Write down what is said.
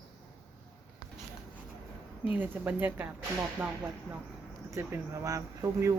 นี่ก็จะบรรยากาศรอบนอกวัดเนาะก็จะเป็นแบบว่าชมวิว